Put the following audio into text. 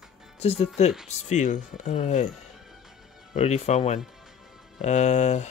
Just the third Spheal. Alright. Already found one.